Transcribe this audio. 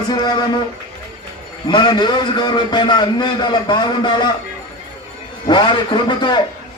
ఆశీర్వాదము మన నియోజకవర్గం పైన అన్ని విధాలా బాగుండాలా. వారి కృపతో.